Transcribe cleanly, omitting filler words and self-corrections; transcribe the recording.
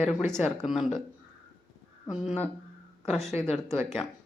കൂടി ചേർക്കുന്നുണ്ട്. ഒന്ന് ക്രഷ് ചെയ്തെടുത്ത് വെക്കാം.